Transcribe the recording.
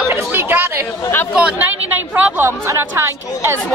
It's me, Gary. I've got 99 problems and a tank is